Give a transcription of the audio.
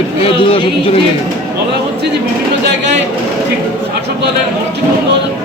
বলা হচ্ছে যে বিভিন্ন জায়গায় শাসক দলের গোষ্ঠীকন্দল।